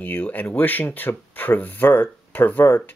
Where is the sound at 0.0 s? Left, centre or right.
Left.